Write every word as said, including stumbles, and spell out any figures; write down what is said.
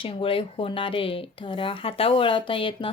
शेंगोळे होणारे. तर हातावर वळवता येत.